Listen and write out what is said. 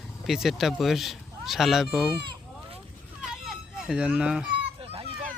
পিছেরটা বউয়ের শালা বউ, এজন্য।